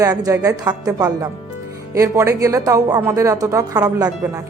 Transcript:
এক জায়গায় থাকতে পারলাম। এরপরে গেলে তাও আমাদের এতটা খারাপ লাগবে না।